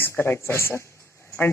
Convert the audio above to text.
करायचं असं. आणि.